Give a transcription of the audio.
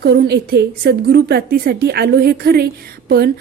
करून येथे सद्गुरू प्राप्तीसाठी आलो हे खरे, पण.